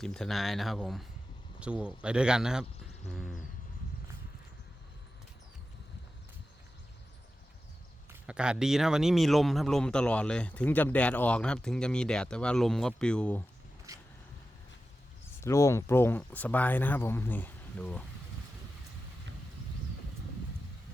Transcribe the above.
ทีมทนายนะครับผม สู้ไปด้วยกันนะครับ อากาศดีนะวันนี้มีลมนะครับลมตลอดเลย ถึงจะแดดออกนะครับ ถึงจะมีแดดแต่ว่าลมก็ปลิว โล่งโปร่งสบายนะครับผมนี่ดู